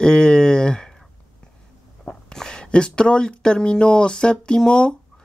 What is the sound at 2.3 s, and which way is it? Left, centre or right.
Speech, centre.